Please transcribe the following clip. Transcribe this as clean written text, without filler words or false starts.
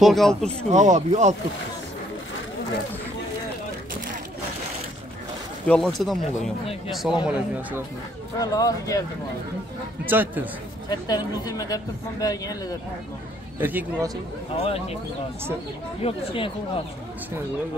Tolga alıp tursiz-ku. Hava bir alıp turibmiz. Yollanchadan bo'lgan. Assalomu alaykum, yaxshi rahmat. Şöyle abi geldim abi. Necha aytdingiz? Ketlerim 120 deb turibman, bergan 50 deb turibman. Erkak urg'ochi? Hava erkek urg'ochi. Yo'q, kichkina urg'ochi. Kichkina.